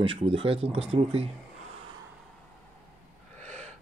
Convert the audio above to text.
Потихонечку выдыхай тонкой струйкой.